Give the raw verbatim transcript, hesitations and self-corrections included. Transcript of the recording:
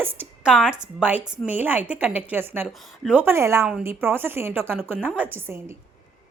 Cars, bikes Mela అయితే conduct చేస్తున్నారు. లోపల ఎలా ఉంది, ప్రాసెస్ ఏంటో కనుక్కుందాం, వచ్చేసేయండి.